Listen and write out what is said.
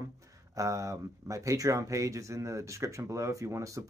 My Patreon page is in the description below if you want to support.